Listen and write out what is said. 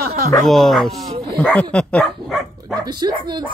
Was? Und die beschützen uns.